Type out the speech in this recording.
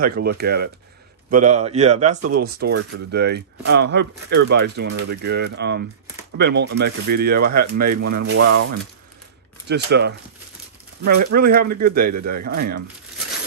Take a look at it. But yeah, that's the little story for today. I hope everybody's doing really good. I've been wanting to make a video. I hadn't made one in a while, and just I'm really, really having a good day today. I am.